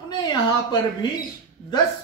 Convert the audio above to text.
अपने यहाँ पर भी 10